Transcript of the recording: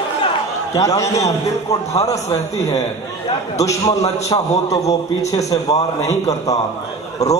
क्या कहने? दिल को ढारस रहती है, दुश्मन अच्छा हो तो वो पीछे से वार नहीं करता।